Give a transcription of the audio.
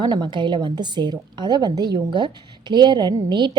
நம்ம கையில் வந்து சேரும். அதை வந்து இவங்க கிளியர் அண்ட் நீட்டாக.